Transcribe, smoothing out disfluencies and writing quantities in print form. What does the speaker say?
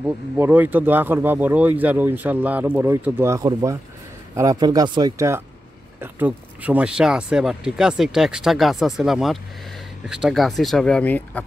বড় অইতো দোয়া করবা, বড় অই যারো ইনশাল্লাহ, আরও বড় অইতো দোয়া করবা। আর আপেল গাছও একটা একটু সমস্যা আছে, বাট ঠিক আছে, একটা এক্সট্রা গাছ আছিল আমার, এক্সট্রা গাছ হিসাবে আমি।